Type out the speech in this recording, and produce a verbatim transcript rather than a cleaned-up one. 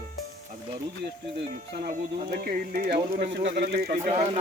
ಅದು ಬರುವುದು ಎಷ್ಟು, ಇದು ನುಕ್ಸಾನ್ ಆಗೋದು. ಅದಕ್ಕೆ ಇಲ್ಲಿ ಯಾವುದು ನಿಮ್ದು ಇಲ್ಲಿ ಈಗ.